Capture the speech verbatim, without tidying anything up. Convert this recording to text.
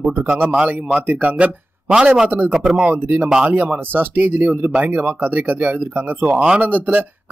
போட்டிருக்காங்க, மாலையும் மாத்திருக்காங்க. மாலை மாத்தினதுக்கு அப்புறமா வந்துட்டு நம்ம ஆலியா மானசா ஸ்டேஜ்லேயே வந்துட்டு பயங்கரமா கதறி கதறி அழுதுருக்காங்க. ஸோ ஆனந்தத்துல.